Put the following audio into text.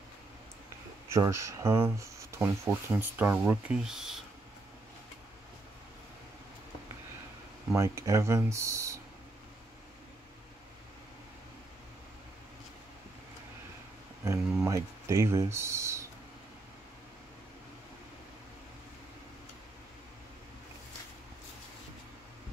Josh Huff, 2014 Star Rookies. Mike Evans. And Mike Davis.